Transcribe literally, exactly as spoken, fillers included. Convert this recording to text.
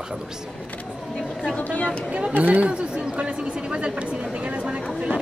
Trabajadores. Diputado, ¿qué va a pasar con, sus, con las iniciativas del presidente? ¿Ya las van a congelar?